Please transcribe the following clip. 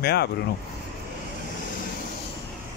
Aprono.